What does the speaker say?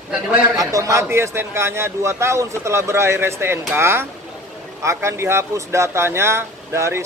Atau mati STNK-nya 2 tahun setelah berakhir STNK, akan dihapus datanya dari